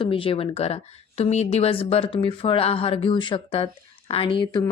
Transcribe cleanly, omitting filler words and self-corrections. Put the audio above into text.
तुम्ही जेवण करा. तुम्ही दिवसभर तुम्ही फळ आहार घेऊ शकतात आणि.